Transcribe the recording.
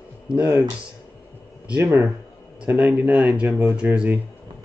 Nugs. Jimmer to 99 jumbo jersey.